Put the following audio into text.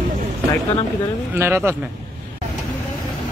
Flight का नाम किधर है? नैरातास में।